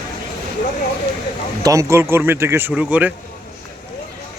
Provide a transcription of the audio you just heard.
দমকল কর্মী থেকে শুরু করে।